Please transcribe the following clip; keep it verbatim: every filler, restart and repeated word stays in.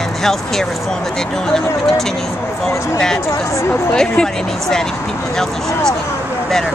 And the health care reform that they're doing, I hope it continues forward with that because Hopefully. Everybody needs that, even people with health insurance need better.